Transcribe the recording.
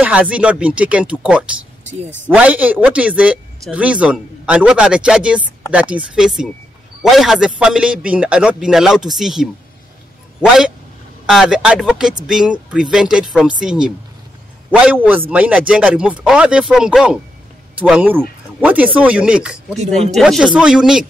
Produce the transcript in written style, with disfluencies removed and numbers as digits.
Has he not been taken to court? Yes. Why? What is the reason and what are the charges that he's facing? Why has the family not been allowed to see him? Why are the advocates being prevented from seeing him? Why was Maina Njenga removed all the way from Ngong to Wang'uru? What is so unique? What is so unique?